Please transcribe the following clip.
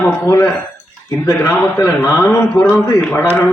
போல இந்த கிராமத்துல நானும் பிறந்து வளரணும்.